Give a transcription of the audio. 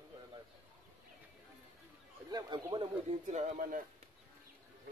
Ɛgyina nkɔmmɔ na mu di nti na ama na.